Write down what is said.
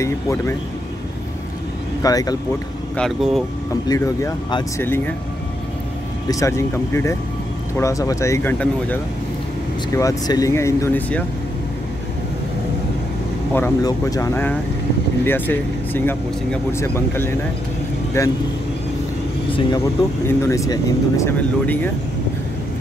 Port में, Karaikal port. Cargo complete हो गया, आज सेलिंग है, डिस्चार्जिंग कंप्लीट है, थोड़ा सा बचा, 1 घंटा में हो जाएगा। उसके बाद सेलिंग है इंडोनेशिया, और हम लोग को जाना है इंडिया से सिंगापुर, सिंगापुर से बंकर लेना है, then Singapore to Indonesia. Indonesia में लोडिंग है।